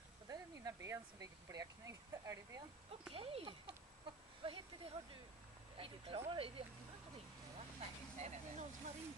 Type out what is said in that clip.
Och där är mina ben som ligger på blekning. Älgben. Okej. Vad heter det? Är du klar? Är det du har ringt? Nej. Det är någon som har ringt.